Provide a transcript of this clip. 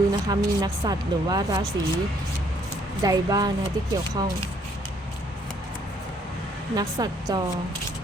นะคะ มีนักษัตรหรือว่าราศี ใดบ้างนะคะที่เกี่ยวข้อง นักษัตรจอ